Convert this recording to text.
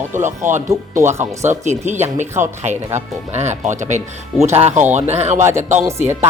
ตัวละครทุกตัวของเซิร์ฟจีนที่ยังไม่เข้าไทยนะครับผมพอจะเป็นอุทาหรณ์นะฮะว่าจะต้องเสียตัง